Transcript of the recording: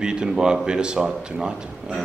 Beaten by a better side tonight.